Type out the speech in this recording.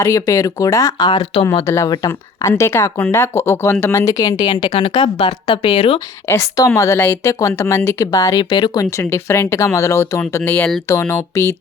భార్య పేరు కూడా ఆర్తో మొదలవ్వటం. అంతేకాకుండా కొంతమందికి ఏంటి అంటే కనుక భర్త పేరు ఎస్తో మొదలైతే కొంతమందికి భార్య పేరు కొంచెం డిఫరెంట్గా మొదలవుతూ ఉంటుంది. ఎల్తోనో పీ.